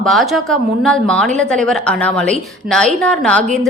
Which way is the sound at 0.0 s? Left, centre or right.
Centre.